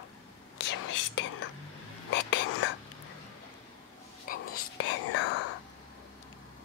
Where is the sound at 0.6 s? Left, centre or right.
Left.